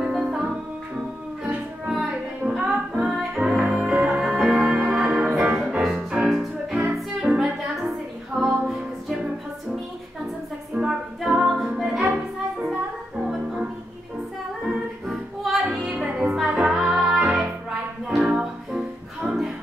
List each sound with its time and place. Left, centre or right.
0.0 s music: centre
1.9 s music: centre
6.2 s music: centre
6.8 s music: centre
8.4 s music: centre
10.7 s music: centre
13.2 s music: centre
14.7 s music: centre
19.2 s music: centre